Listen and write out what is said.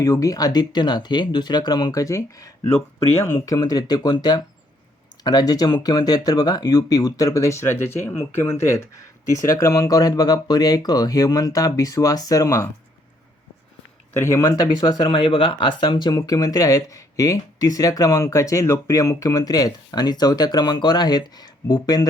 योगी आदित्यनाथ हे दुसऱ्या क्रमांकाचे लोकप्रिय मुख्यमंत्री आहेत. ते कोणत्या राज्याचे मुख्यमंत्री आहेत? तर बघा UP, Uttar Pradesh राज्याचे मुख्यमंत्री आहेत. तिसऱ्या क्रमांकावर आहेत बघा पर्याय क, हेमंता बिस्वा शर्मा. तर हेमंता बिस्वा शर्मा हे बघा आसामचे मुख्यमंत्री आहेत. हे तिसऱ्या क्रमांकाचे लोकप्रिय मुख्यमंत्री आहेत. आणि चौथ्या क्रमांकावर आहेत भूपेंद्र.